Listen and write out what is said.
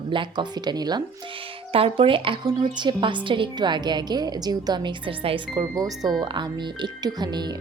Black কফিটা নিলাম। তারপরে এখন হচ্ছে 5টার একটু আগে আগে, যেহেতু আমি এক্সারসাইজ করব, সো আমি একটুখানি